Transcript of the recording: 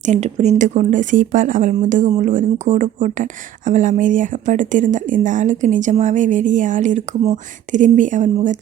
என்று புரிந்து கொண்டு சீப்பால் அவள் முதுகு முழுவதும் கோடு போட்டான். அவள் அமைதியாக படுத்திருந்தாள். இந்த ஆளுக்கு நிஜமாவே வெளியே ஆள் இருக்குமோ? திரும்பி அவன் முகத்தை.